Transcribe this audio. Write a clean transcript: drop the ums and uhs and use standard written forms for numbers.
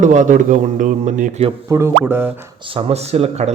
వాదోడుగా ఉండు. నీకు ఎప్పుడూ కూడా సమస్యల కడల.